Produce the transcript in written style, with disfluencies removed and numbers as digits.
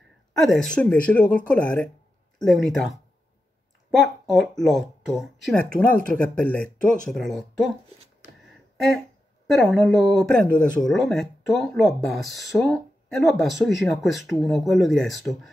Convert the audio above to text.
Adesso invece devo calcolare le unità. Qua ho l'8, ci metto un altro cappelletto sopra l'8 e però non lo prendo da solo, lo metto, lo abbasso e lo abbasso vicino a quest'uno, quello di resto.